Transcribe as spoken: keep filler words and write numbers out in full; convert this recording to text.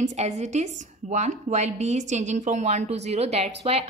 As it is one, while B is changing from one to zero, that's why.